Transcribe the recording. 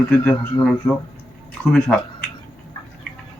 রুটিতে হাঁসের মাংস খুবই স্বাদ।